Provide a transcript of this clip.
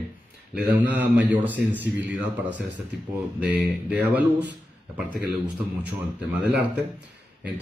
Le da una mayor sensibilidad para hacer este tipo de abalús, aparte que le gusta mucho el tema del arte.